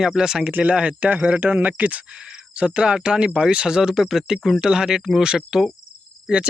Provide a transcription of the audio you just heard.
आपल्याला सांगितलेल्या आहेत, त्या व्हेरायटीला नक्कीच 17, 18 आणि 22,000 रुपये प्रति क्विंटल हा रेट मिळू शकतो. याचे.